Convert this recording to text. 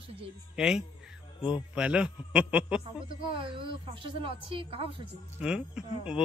ସୁଝେଇବି। କାଇଁ ବୋପାଲୋ। ସବୁତକ ଯୋଉ ଫ୍ରଷ୍ଟ୍ରେସନ ଅଛି, କାହାକୁ ସୁଝେଇବି?